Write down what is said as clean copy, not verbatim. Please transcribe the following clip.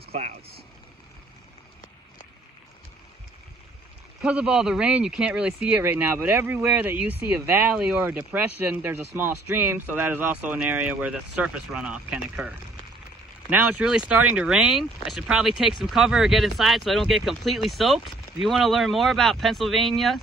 Clouds. Because of all the rain, you can't really see it right now, but everywhere that you see a valley or a depression, there's a small stream, so that is also an area where the surface runoff can occur. Now it's really starting to rain. I should probably take some cover or get inside so I don't get completely soaked. If you want to learn more about Pennsylvania